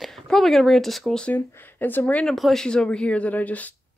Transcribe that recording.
Probably gonna bring it to school soon. And some random plushies over here that I just